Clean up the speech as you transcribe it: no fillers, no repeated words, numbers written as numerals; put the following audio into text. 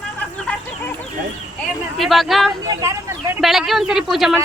ಇವಾಗ ಬೆಳಗ್ಗೆ ಒಂದ್ಸರಿ ಪೂಜೆ.